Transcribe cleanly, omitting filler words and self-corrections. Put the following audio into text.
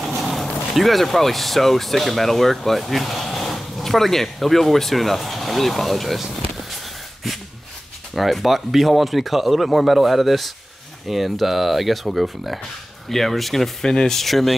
You guys are probably so sick of metal work, but dude, it's part of the game. It'll be over with soon enough. I really apologize. All right, Beehall wants me to cut a little bit more metal out of this, and I guess we'll go from there. Yeah, we're just gonna finish trimming.